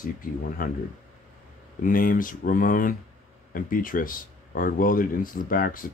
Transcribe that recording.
SCP-100. The names Ramon and Beatrice are welded into the backs of